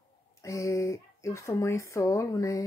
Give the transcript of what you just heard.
Eu sou mãe solo, né?